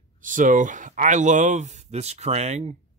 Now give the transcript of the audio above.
So I love this Krang.